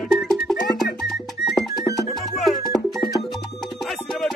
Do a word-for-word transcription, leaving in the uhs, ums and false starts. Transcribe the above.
Odogwu. Anyị si n'ebe.